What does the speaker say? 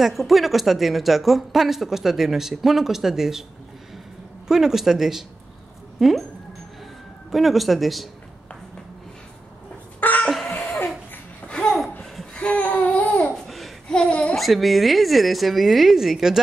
Τζάκο, πού είναι ο Κωνσταντίνος, Τζάκο; Πάνε στο Κωνσταντίνο εσύ. Πού είναι ο Κωνσταντής; Πού είναι ο Κωνσταντής; Πού είναι ο Κωνσταντής; Σε μυρίζει ρε, σε μυρίζει. Και ο